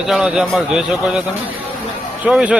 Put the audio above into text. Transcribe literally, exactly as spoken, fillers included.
વેચાણો છે અમારે, જોઈ શકો છો તમે. ચોવીસો.